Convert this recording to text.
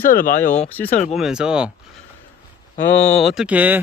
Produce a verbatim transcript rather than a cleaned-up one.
시설을 봐요. 시설을 보면서 어, 어떻게.